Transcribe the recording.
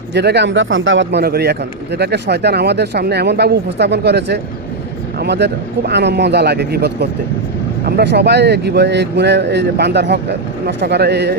যেটাকে আমরা ফান্তাবাদ মনে করি এখন, যেটাকে শয়তান আমাদের সামনে এমনভাবে উপস্থাপন করেছে, আমাদের খুব আনন্দ মজা লাগে গীবত করতে। আমরা সবাই এই গুণে এই বান্দার হক নষ্ট করা।